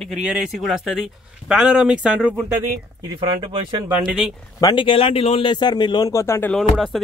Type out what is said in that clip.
Rear AC కూడా వస్తుంది. Panoramic sun roof ఉంటుంది. ఇది ఫ్రంట్ పొజిషన్ బండిది. బండికి ఎలాంటి లోన్ లేదు సార్. మీరు లోన్ కొత్త అంటే లోన్ కూడా వస్తుంది.